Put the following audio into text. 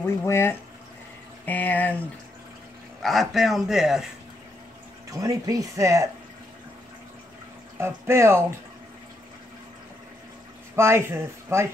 We went and I found this 20-piece set of filled spices, spice.